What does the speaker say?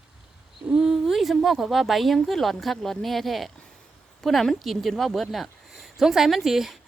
อุ้ยสมพ่อข่อยว่าใบยังคือหล่อนคักหล่อนแน่แท้ ผู้นั้นมันกินจนว่าเบิดแล้ว สงสัยมันสิ